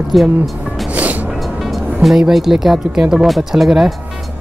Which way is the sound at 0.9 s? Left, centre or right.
Right.